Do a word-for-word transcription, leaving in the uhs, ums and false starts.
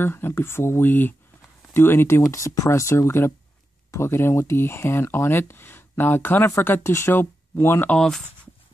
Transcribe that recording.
And before we do anything with the suppressor, we gotta plug it in with the hand on it. Now I kinda forgot to show one of.